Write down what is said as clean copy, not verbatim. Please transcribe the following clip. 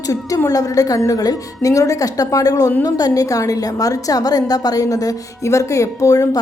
ചുറ്റുമുള്ളവരുടെ കണ്ണുകളിൽ നിങ്ങളുടെ കഷ്ടപ്പാടുകളൊന്നും തന്നെ കാണില്ല. മറിച്ച് അവർ എന്താ പറയുന്നത്? ഇവർക്ക് എപ്പോഴും.